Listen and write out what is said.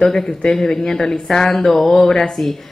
Toques que ustedes le venían realizando, obras y